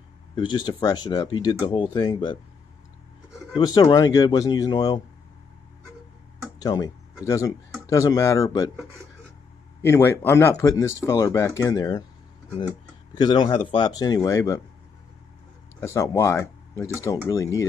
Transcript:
It was just to freshen up. He did the whole thing, but it was still running good. Wasn't using oil. Tell me. It doesn't matter, but anyway, I'm not putting this feller back in there because I don't have the flaps anyway, but that's not why. I just don't really need it.